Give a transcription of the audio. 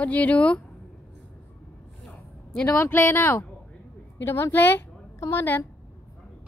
What you do? You don't want play now? You don't want play? Come on then.